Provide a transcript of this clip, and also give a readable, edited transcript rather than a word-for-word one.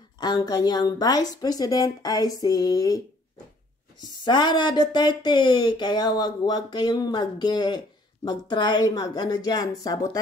Ang kanyang Vice President ay si Sara Duterte. Kaya wag kayong mag-try, mag ano dyan, sabotage.